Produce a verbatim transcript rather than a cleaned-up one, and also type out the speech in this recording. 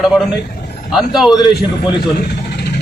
ఉన్నాయి, అంతా వదిలేసిండ్రు పోలీసు వాళ్ళు.